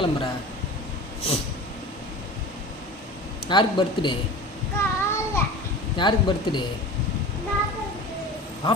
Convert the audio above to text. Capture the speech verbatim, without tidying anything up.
கிளம்புற? யாருக்கு பர்த்டே? யாருக்கு பர்த்டே?